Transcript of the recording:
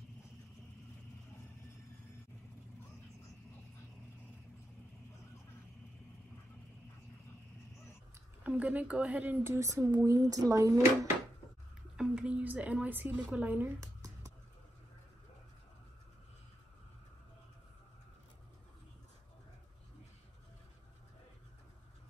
I'm gonna go ahead and do some winged liner. I'm gonna use the NYC liquid liner.